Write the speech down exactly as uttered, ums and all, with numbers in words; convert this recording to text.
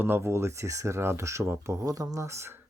На вулиці сира дощова погода в нас.